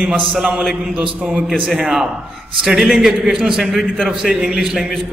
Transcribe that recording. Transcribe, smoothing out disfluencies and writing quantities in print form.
अस्सलाम वालेकुम दोस्तों, कैसे हैं आप? Study link educational centre की तरफ से इंग्लिश लैंग्वेज।